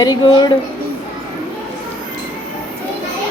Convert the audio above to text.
Very good.